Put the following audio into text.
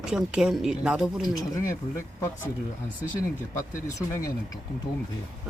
그냥 놔둬 버리는 주차 중에 블랙박스를 안 쓰시는 게 배터리 수명에는 조금 도움 돼요.